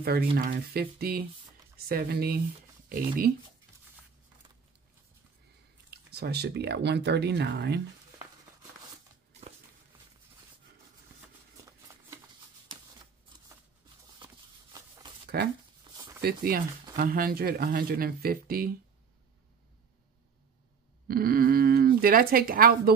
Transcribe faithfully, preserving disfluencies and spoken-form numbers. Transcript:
thirty-nine, fifty, seventy, eighty. So I should be at one thirty-nine. Okay, fifty, a hundred, a hundred and fifty. Mm, did I take out the